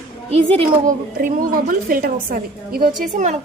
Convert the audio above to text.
Easy removable filter వస్తుంది. ఇది వచ్చేసి మనకు.